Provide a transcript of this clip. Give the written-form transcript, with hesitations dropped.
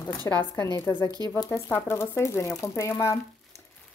Vou tirar as canetas aqui e vou testar pra vocês verem. Eu comprei uma.